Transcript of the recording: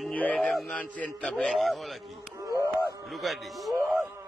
Ñëwee dem naan seen tablette yi. Xoola kii, look at this.